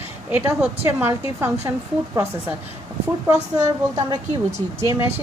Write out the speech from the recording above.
এটা হচ্ছে multi function food processor. Food processor বলতে আমরা কি বুঝি? যে মেশিন।